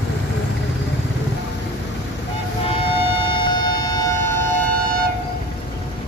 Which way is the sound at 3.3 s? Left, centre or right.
Centre.